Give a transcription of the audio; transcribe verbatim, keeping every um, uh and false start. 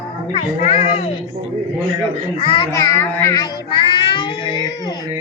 กุศล ผลบุญทั้งหลาย ที่ได้ลงแล